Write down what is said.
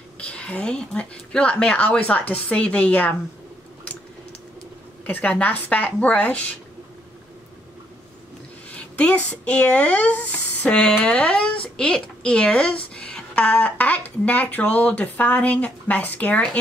Okay, if you're like me, I always like to see the, it's got a nice fat brush. This is, says it is Act Natural Defining Mascara.